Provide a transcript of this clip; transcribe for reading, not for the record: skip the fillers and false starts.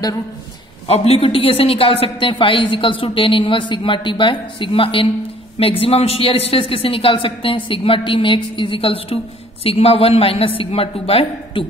Root. Obliquity कैसे निकाल सकते हैं? Phi is equals to tan inverse sigma t by sigma n। Maximum shear stress कैसे निकाल सकते हैं? Sigma t max is equals to sigma 1 minus sigma 2 by 2।